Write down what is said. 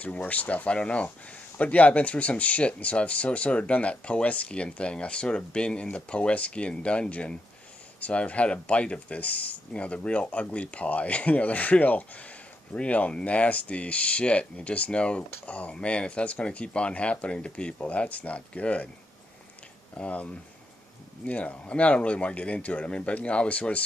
Through worse stuff, I don't know. But yeah, I've been through some shit, and so I've sort of done that Poeskian thing. I've sort of been in the Poeskian dungeon, so I've had a bite of this, you know, the real ugly pie, you know, the real, real nasty shit. And you just know, oh man, if that's going to keep on happening to people, that's not good. You know, I mean, I don't really want to get into it. I mean, but, you know, I was sort of